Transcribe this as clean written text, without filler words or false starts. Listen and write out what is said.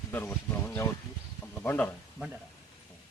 दरवर्षीप्रमाणे यावर्षी आपला भंडारा आहे. भंडारा.